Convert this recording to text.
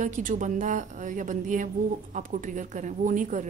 कि जो बंदा या बंदी है वो आपको ट्रिगर कर रहे हैं, वो नहीं कर रहे।